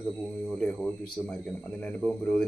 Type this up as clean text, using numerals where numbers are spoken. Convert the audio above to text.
ഭൂമിപോലെ യഹോവയ്ക്ക് വിശുദ്ധമായിരിക്കണം. അതിന്റെ അനുഭവം പുരോഹിതൻ.